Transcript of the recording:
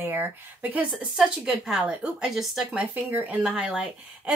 There, because it's such a good palette. Oop, I just stuck my finger in the highlight. And